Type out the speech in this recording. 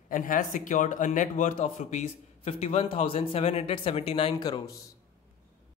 And has secured a net worth of rupees 51,779 crores.